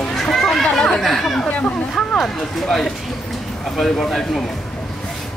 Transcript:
កំពុងតែឥឡូវកំពុងថត សួរអីអត់បើដៃភ្នំ។